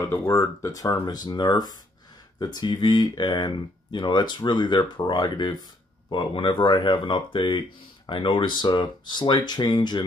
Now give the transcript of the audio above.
The term is nerf the TV, and you know, that's really their prerogative. But whenever I have an update, I notice a slight change in